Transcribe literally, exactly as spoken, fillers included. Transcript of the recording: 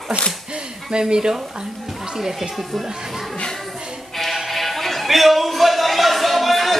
Me miró, casi le gesticuló. Pido un fuerte aplauso para.